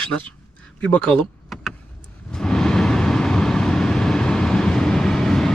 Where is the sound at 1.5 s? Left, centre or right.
Centre.